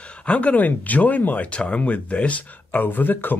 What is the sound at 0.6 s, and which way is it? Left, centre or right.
Speech, left.